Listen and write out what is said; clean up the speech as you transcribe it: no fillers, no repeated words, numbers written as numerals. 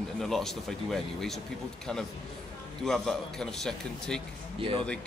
In a lot of stuff I do anyway, so people kind of do have that kind of second take. You know, they